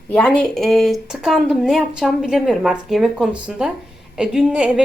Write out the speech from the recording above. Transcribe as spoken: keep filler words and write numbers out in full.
Yani e, tıkandım, ne yapacağımı bilemiyorum artık yemek konusunda. E, dün ne eve